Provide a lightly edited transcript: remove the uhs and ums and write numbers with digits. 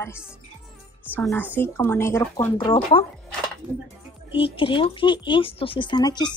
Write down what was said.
Son así como negro con rojo. Y creo que estos que están aquí.